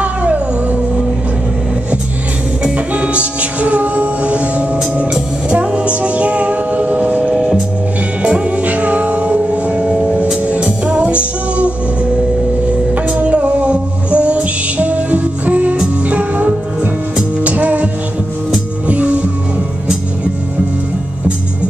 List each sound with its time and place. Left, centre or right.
0.0 s music: right
2.9 s music: right
7.3 s music: centre
8.3 s music: right
13.1 s music: right
18.9 s music: right